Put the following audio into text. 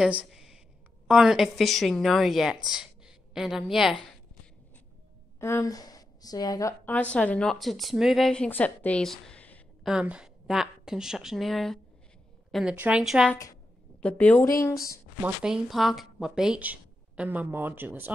Because I don't officially know yet. And yeah. So yeah, I decided not to move everything except these, that construction area, and the train track, the buildings, my theme park, my beach, and my modulars.